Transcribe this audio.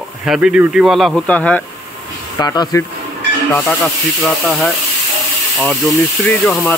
Heavy duty वाला होता है, टाटा सीट, टाटा का सीट रहता है। और जो मिस्त्री जो हमारे।